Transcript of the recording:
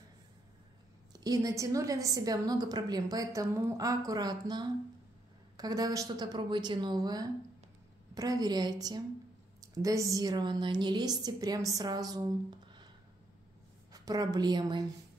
И натянули на себя много проблем. Поэтому аккуратно, когда вы что-то пробуете новое, проверяйте дозированно, не лезьте прям сразу в проблемы.